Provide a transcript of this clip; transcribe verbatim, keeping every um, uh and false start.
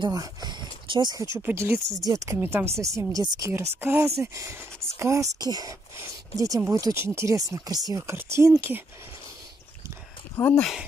Сейчас хочу поделиться с детками. Там совсем детские рассказы, сказки. Детям будет очень интересно, красивые картинки. Ладно.